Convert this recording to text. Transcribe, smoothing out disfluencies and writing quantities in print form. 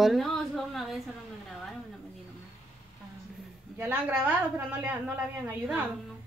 No, solo una vez solo me grabaron y no me dieron nada. Ya la han grabado, pero no la habían ayudado. No, no.